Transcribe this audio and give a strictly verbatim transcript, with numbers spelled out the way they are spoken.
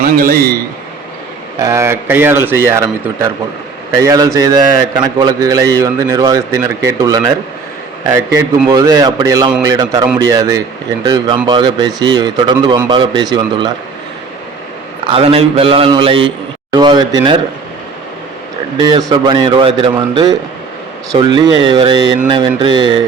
பணங்களை அஹ், கையாடல் செய்ய ஆரம்பித்து விட்டார் போல். கையாடல் செய்த கணக்கு வழக்குகளை வந்து நிர்வாகத்தினர் கேட்டுள்ளனர். அஹ், கேட்கும்போது அப்படியெல்லாம் உங்களிடம் தர முடியாது என்று வம்பாக பேசி, தொடர்ந்து வம்பாக பேசி வந்துள்ளார். அதனை வெள்ளாளன்விளை நிர்வாகத்தினர் டிஎஸ்எஃப் அணி நிர்வாகத்திடம் வந்து சொல்லி இவரை என்னவென்று.